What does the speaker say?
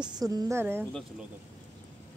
सुंदर है। उधर चलो उधर।